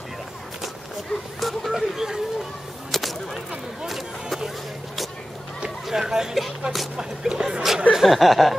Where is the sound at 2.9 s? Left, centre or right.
Centre.